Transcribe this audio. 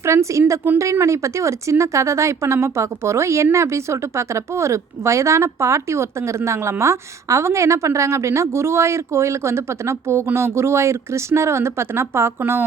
Friends, இந்த குன்றின்மணி பற்றி ஒரு சின்ன கதை தான் இப்போ நம்ம பார்க்க போகிறோம். என்ன அப்படின்னு சொல்லிட்டு பார்க்குறப்போ, ஒரு வயதான பாட்டி ஒருத்தங்க இருந்தாங்களாமா. அவங்க என்ன பண்ணுறாங்க அப்படின்னா, குருவாயூர் கோயிலுக்கு வந்து பார்த்தோன்னா போகணும், குருவாயூர் கிருஷ்ணரை வந்து பார்த்தோன்னா பார்க்கணும்.